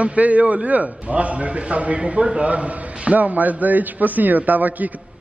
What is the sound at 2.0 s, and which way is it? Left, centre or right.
Speech, centre.